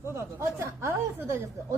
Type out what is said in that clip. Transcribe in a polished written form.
쏟아졌어. 참, 아, 쏟아졌어.